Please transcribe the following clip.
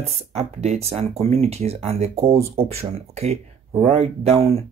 That's updates and communities and the calls option, okay, right down.